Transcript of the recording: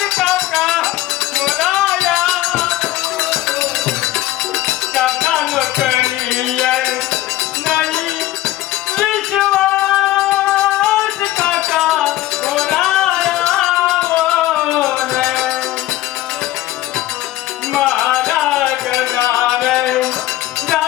કાકા મોરાયા, કાકાનો કરીએ નહીં વિશ્વાસ, કાકા મોરાયા મારા ગનારે.